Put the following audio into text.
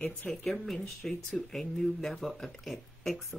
and take your ministry to a new level of excellence.